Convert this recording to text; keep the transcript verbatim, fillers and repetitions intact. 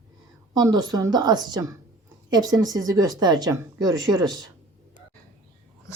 Ondan sonra da asacağım. Hepsini size göstereceğim. Görüşürüz.